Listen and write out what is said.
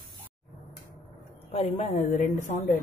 பாருங்க, அது ரெண்டு சவுண்டு.